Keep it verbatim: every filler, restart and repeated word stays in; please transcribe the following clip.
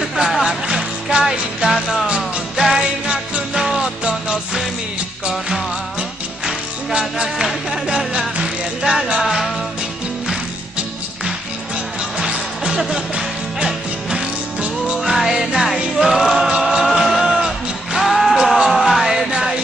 から書いたの。大学ノートの隅っこの悲しさ消えたの。もう会えないよ、もう会えない。